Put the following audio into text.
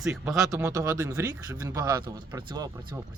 Цих багато мотогодин в рік, щоб він багато от працював, працював, працював.